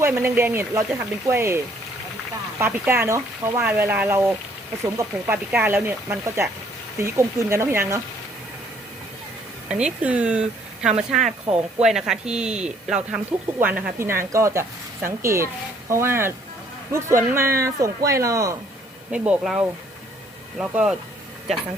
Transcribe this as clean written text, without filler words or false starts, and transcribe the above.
ล้วยมันแดงๆเนี่ยเราจะทำเป็นกล้วย ปาปริก้าเนาะเพราะว่าเวลาเราผสมกับผงปาปริก้าแล้วเนี่ยมันก็จะสีกลมกลืนกันเนาะพี่นางเนาะ อันนี้คือธรรมชาติของกล้วยนะคะ ที่เราทำทุกๆวันนะคะ พี่นางก็จะสังเกต เพราะว่า ลูกสวนมาส่งกล้วยเราไม่บอกเรา เราก็จะสัง